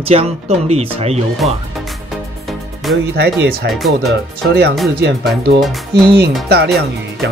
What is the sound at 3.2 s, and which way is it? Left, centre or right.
Speech, right.